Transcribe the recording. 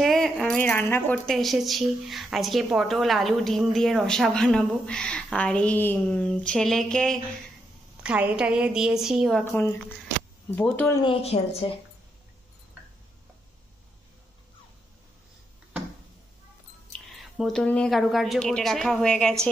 আমি রান্না করতে এসেছি। আজকে পটল আলু ডিম দিয়ে রসা বানাবো। আর এই ছেলেকে খাইয়ে টাইয়ে দিয়েছি, ও এখন বোতল নিয়ে খেলছে। বোতল নিয়ে কারুকার্য কেটে রাখা হয়ে গেছে।